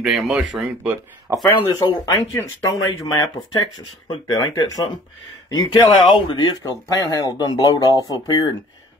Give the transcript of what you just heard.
Damn mushrooms, but I found this old ancient Stone Age map of Texas. Look at that, ain't that something? And you can tell how old it is because the panhandle's done blowed off up here, and